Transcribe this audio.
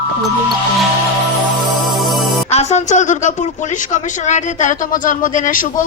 Asansol Durgapur police কমিশনারেটের 13তম জন্মদিনের শুভ।